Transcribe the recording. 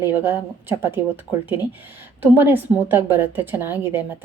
ಇವಾಗ ಚಪಾತಿ ಒತ್ಕೊಳ್ತೀನಿ. ತುಂಬಾ ಸ್ಮೂತಾಗಿ ಬರುತ್ತೆ, ಚೆನ್ನಾಗಿದೆ. ಮತ್ತು.